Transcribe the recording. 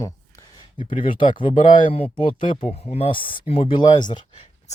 І привір. Так, вибираємо по типу. У нас іммобілайзер.